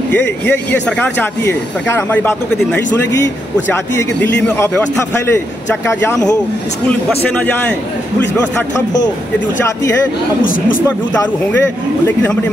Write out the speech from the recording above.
ये सरकार चाहती है, सरकार हमारी बातों के दिन नहीं सुनेगी। वो चाहती है कि दिल्ली में अव्यवस्था फैले, चक्का जाम हो, स्कूल बसें न जाएं, पुलिस व्यवस्था ठप हो। यदि वो चाहती है हम उस पर भी उतारू होंगे, लेकिन हमने।